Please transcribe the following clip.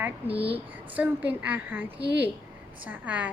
นี้ ซึ่งเป็นอาหารที่สะอาด